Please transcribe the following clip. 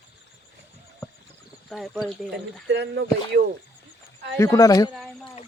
काय पडते? मित्रांनो, गयो. हे कुणाला हे?